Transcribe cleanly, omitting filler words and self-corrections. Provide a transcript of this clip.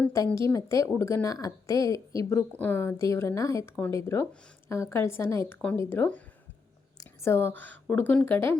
ತಂಗಿ ಮತ್ತು ಹುಡುಗನ ಅತ್ತೆ ಇಬ್ಬರು ದೇವರನ್ನ ಎತ್ಕೊಂಡಿದ್ರು, ಕಳಸನ ಎತ್ಕೊಂಡಿದ್ರು. ಸೊ ಹುಡುಗನ ಕಡೆ.